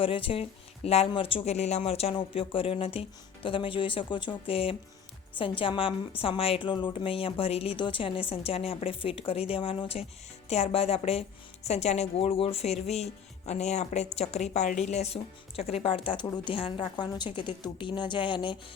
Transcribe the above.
કર્યો છે. લાલ મરચું કે લીલા મરચાંનો ઉપયોગ કર્યો નથી. તો તમે જોઈ શકો છો કે સંચામાં સમાય એટલો લોટ મેં અહીંયા ભરી લીધો છે અને સંચાને આપણે ફિટ કરી દેવાનો છે. ત્યારબાદ આપણે સંચાને ગોળ ગોળ ફેરવી અને આપણે ચકરી પાડી લેશું. ચકરી પાડતા થોડું ધ્યાન રાખવાનું છે કે તે તૂટી ન જાય અને